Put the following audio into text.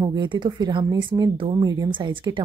हो गए थे तो फिर हमने इसमें 2 मीडियम साइज़ के